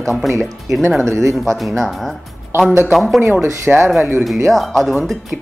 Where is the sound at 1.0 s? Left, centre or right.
Right.